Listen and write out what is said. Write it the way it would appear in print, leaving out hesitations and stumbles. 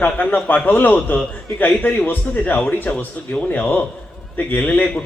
काकांना पाठवलं होतं की काहीतरी वस्तू, त्याच्या आवडीच्या वस्तू घेऊन यावं. ते गेलेले कुठे?